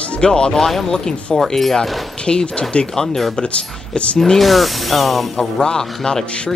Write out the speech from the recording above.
Go, although I am looking for a cave to dig under, but it's near a rock, not a tree.